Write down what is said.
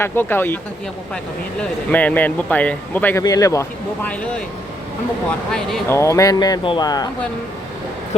กว่าเก่าอีก นักท่องเที่ยวบ่ไปเขมรเลยเด้ แม่นๆ บ่ไป บ่ไปเขมรเลยบ่? บ่ไปเลย มันบ่ปลอดภัยเด้. อ๋อ แม่นๆ เพราะว่า ของเพิ่น เ